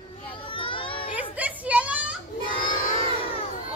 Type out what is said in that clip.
Is this yellow? No.